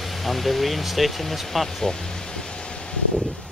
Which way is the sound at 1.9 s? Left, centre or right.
Centre.